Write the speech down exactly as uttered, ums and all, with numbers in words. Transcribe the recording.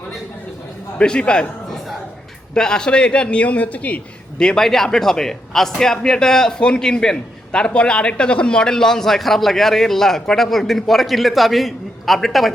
বেশি পায়। তা আসলে এটা নিয়ম হচ্ছে কি, day by day update হবে। আজকে আপনি একটা ফোন কিনবেন, তারপরে আরেকটা যখন মডেল লঞ্চ হয়, খারাপ লাগে, আরে আল্লাহ, কয়টা দিন পরে কিনলে তো আমি আপডেটটা পাইতাম।